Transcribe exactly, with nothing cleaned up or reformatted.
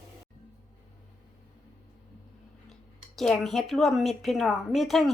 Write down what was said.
แกงเห็ดรวมมิตรพี่น้องมีทั้ง